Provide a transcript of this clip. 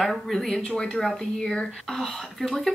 I really enjoyed throughout the year. Oh, if you're looking